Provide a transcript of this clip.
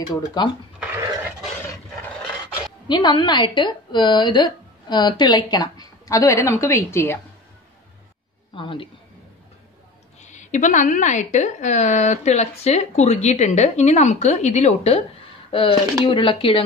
ചെയ്ത് കൊടുക്കാം. ഇനി നന്നായിട്ട് ഇത് തിളയ്ക്കണം. അതുവരെ നമുക്ക് വെയിറ്റ് ചെയ്യാം. മതി. ഇപ്പം നന്നായിട്ട് തിളച്ച് കുറുകിയിട്ടുണ്ട്. ഇനി നമുക്ക് ഇതിലോട്ട് ഈ ഉരുളക്കിഴങ്ങ്.